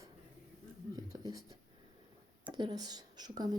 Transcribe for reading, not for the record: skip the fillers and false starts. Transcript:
Gdzie to jest? Teraz szukamy.